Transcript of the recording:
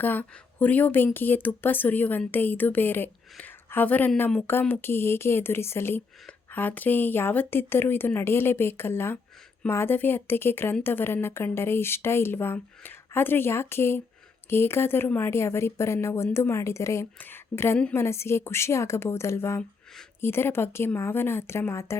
ಉರಿಯೋ ಬೆಂಕಿಗೆ ತುಪ್ಪ ಸುರಿಯುವಂತೆ ಇದು ಬೇರೆ. ಅವರನ್ನು ಮುಖಾಮುಖಿ ಹೇಗೆ ಎದುರಿಸಲಿ? ಆದರೆ ಯಾವತ್ತಿದ್ದರೂ ಇದು ನಡೆಯಲೇಬೇಕಲ್ಲ. ಮಾಧವಿ ಅತ್ತೆಗೆ ಗ್ರಂಥ್ ಅವರನ್ನು ಕಂಡರೆ ಇಷ್ಟ ಇಲ್ವಾ? ಆದರೆ ಯಾಕೆ? ಹೇಗಾದರೂ ಮಾಡಿ ಅವರಿಬ್ಬರನ್ನ ಒಂದು ಮಾಡಿದರೆ ಗ್ರಂಥ್ ಮನಸ್ಸಿಗೆ ಖುಷಿ ಆಗಬಹುದಲ್ವಾ? ಇದರ ಬಗ್ಗೆ ಮಾವನ ಹತ್ರ ಮಾತಾಡ.